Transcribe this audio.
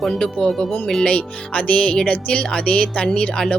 கொண்டு போகவும் இல்லை. அதே இடத்தில் அதே தண்ணீர் அளவு.